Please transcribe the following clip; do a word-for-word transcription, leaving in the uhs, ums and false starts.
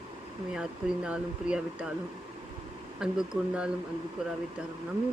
நம்ம யார் புரிந்தாலும் புரியாவிட்டாலும், அன்பு கூர்ந்தாலும் அன்பு கூறாவிட்டாலும், நம்மை.